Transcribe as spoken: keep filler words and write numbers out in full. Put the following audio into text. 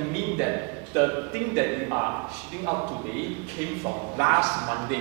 Mean that the thing that you are shitting out today came from last Monday.